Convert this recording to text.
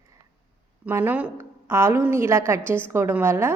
మనం ఆలూని ఇలా కట్ చేసుకోవడం వల్ల